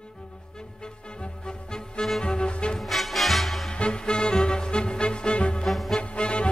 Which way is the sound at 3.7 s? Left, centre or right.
Left.